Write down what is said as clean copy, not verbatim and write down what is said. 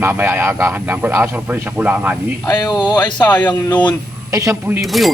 Mamaya ay agahan lang ko. Ah, sorpresa ko lang ani. Ay oo, ay sayang nun. Ay, 10,000 yun.